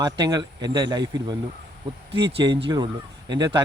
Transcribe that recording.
മാറ്റങ്ങൾ എന്റെ ലൈഫിൽ വന്നു. ഒത്തിരി ചേഞ്ചുകൾ വന്നു. എന്റെ.